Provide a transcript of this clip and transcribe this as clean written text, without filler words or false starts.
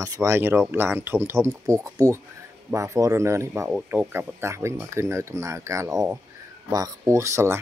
ស្វែងរកឡានធំធំខ្ពស់ខ្ពស់បាទ 4Runner នេះបាទអូតូកាបតាសវិញបាទគឺនៅដំណើរការល្អបាទខ្ពស់ស្រឡះ។